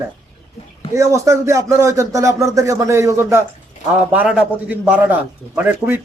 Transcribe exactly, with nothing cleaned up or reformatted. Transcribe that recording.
এই অবস্থায় যদি আপনারা হইতেন তাহলে আপনাদের মানে এই ওজনটা বাড়াটা, প্রতিদিন বাড়াটা মানে খুবই।